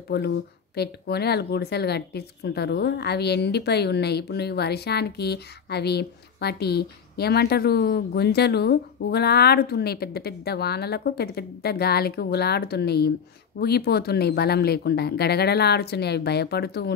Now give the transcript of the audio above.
పెట్టుకొని వాళ్ళు గుడిసెలు కట్టించుకుంటారు. అవి ఎండిపోయి ఉన్నాయి. ఇప్పుడు ఈ వర్షానికి అవి వాటి ఏమంటారు గుంజలు ఊగులాడుతున్నాయి. పెద్ద పెద్ద వానలకు పెద్ద పెద్ద గాలికి ఊగులాడుతున్నాయి, ఊగిపోతున్నాయి, బలం లేకుండా గడగడలాడుతున్నాయి. అవి భయపడుతూ.